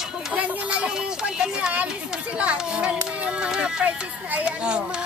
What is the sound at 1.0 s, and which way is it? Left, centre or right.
Speech, centre.